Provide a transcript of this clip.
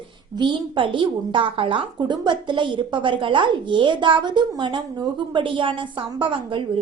வீண் பழி உண்டாகலாம். குடும்பத்துல இருப்பவர்களால் ஏதாவது மனம் நோகும்படியான சம்பவங்கள்.